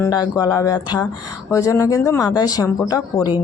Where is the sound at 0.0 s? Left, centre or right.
Centre.